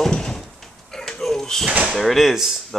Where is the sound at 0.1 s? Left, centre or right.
Centre.